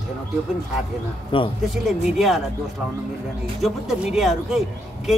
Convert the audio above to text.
थिएनौँ, त्यो पनि थाहा थिएन। त्यसैले मिडियाहरूलाई दोष लाउनु मिल्दैन। हिजो पनि त मिडियाहरूकै केही।